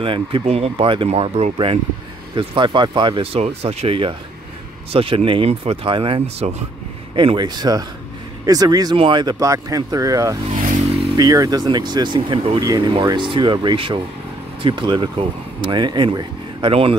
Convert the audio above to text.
Thailand, people won't buy the Marlboro brand because 555 is such a name for Thailand. So anyways, it's the reason why the Black Panther beer doesn't exist in Cambodia anymore. It's too racial, too political. Anyway, I don't want to